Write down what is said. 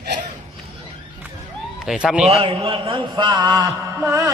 ได้ซ้ำนี่ครับ คอยนวลนางฟ้ามา